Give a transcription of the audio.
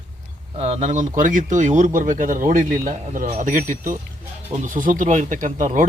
ನನಗೊಂದು ಕೊರಗಿತ್ತು, ಈ ಊರಿಗೆ ಬರಬೇಕಾದ್ರೆ ರೋಡ್ ಇರಲಿಲ್ಲ, ಅದರ ಹದಗೆಟ್ಟಿತ್ತು. ಒಂದು ಸುಸೂತ್ರವಾಗಿರ್ತಕ್ಕಂಥ ರೋಡ್.